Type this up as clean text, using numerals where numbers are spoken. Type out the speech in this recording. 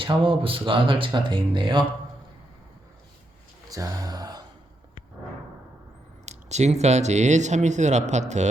샤워 부스가 설치가 되어 있네요. 자, 지금까지 참이슬 아파트